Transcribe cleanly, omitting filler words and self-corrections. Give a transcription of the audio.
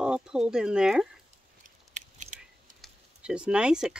All pulled in there, which is nice. It